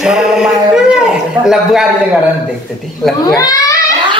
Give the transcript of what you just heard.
छोरालाई माया गर्नु। ल बुहारीले गर नि त एकचोटि। ल बुहारी।